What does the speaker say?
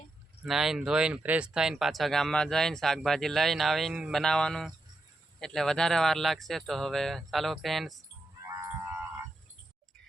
નાહીને ધોઈને ફ્રેશ થઈને પાછા ગામમાં જઈને શાકભાજી લઈને આવીને બનાવવાનું, એટલે વધારે વાર લાગશે. તો હવે ચાલો ફ્રેન્ડ્સ.